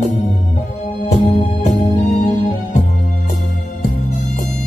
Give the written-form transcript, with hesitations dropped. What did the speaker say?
(no speech)